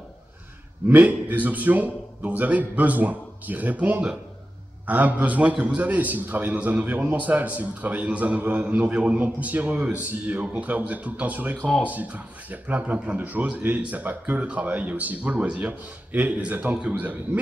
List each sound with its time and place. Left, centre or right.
0.8 s a man's voice: right